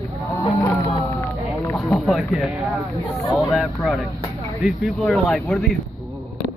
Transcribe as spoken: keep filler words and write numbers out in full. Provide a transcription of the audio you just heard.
Oh, yeah. All that product. These people are like, what are these?